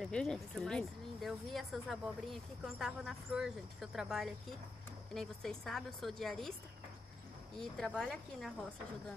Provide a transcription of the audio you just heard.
Viu, gente? Que Coisa mais linda. Eu vi essas abobrinhas aqui quando tava na flor, gente, que eu trabalho aqui. Que nem vocês sabem, eu sou diarista e trabalho aqui na roça ajudando.